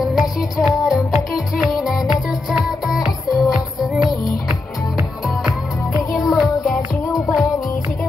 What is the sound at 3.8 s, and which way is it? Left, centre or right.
Music, centre.